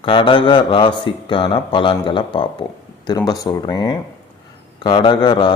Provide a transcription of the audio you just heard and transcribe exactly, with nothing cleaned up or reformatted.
கடக ராசிக்கான பலன்களை பார்ப்போம். திரும்ப சொல்கிறேன், கடக.